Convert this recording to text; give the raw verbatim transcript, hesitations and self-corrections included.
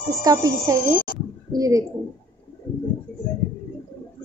इसका पीस है ये। ये देखो।